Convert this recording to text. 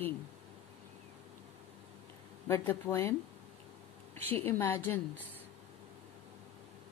But the poem, she imagines.